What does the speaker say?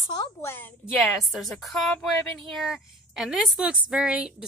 Cobweb. Yes, there's a cobweb in here. And this looks very